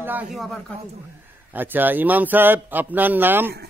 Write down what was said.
আচ্ছা ইমাম সাহেব, আপনার নাম?